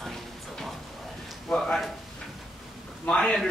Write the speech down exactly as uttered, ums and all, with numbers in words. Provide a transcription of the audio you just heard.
It's along the way. Well, I, my